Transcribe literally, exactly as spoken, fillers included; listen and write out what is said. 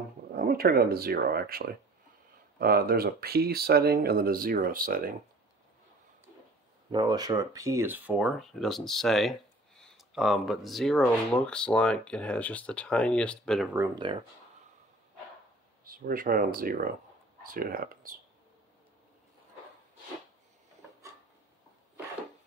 I'm gonna turn it down to zero actually. Uh, there's a P setting and then a zero setting. Not really sure what P is for. It doesn't say. Um, but zero looks like it has just the tiniest bit of room there. So we're gonna try on zero. See what happens.